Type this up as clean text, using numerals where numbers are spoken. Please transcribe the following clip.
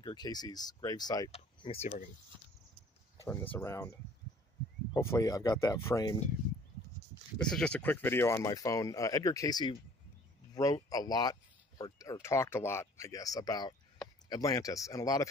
Edgar Cayce's gravesite. Let me see if I can turn this around. Hopefully I've got that framed. This is just a quick video on my phone. Edgar Cayce wrote a lot, or talked a lot, I guess, about Atlantis, and a lot of